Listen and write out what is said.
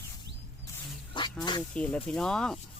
หาจังซี่แหละพี่น้อง